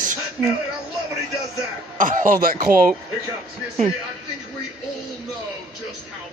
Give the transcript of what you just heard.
I love when he does that. I love that quote. Here comes. You see, I think we all know just how